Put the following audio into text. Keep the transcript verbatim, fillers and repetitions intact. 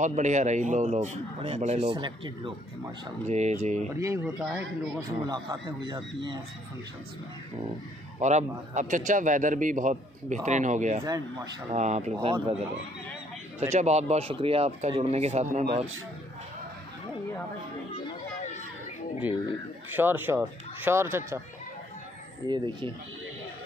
बहुत बढ़िया रही। लोग लोग बड़े लोग सिलेक्टेड लोग थे माशाअल्लाह। जी जी। और यही होता है कि लोगों से मुलाकातें हो जाती हैं ऐसे फंक्शंस में। और अब अब चचा वेदर भी बहुत बेहतरीन हो गया। माशाअल्लाह। हाँ, प्लेजेंट वेदर है। चचा बहुत बहुत शुक्रिया आपका जुड़ने के साथ में। बहुत जी, sure sure sure चचा। ये देखिए।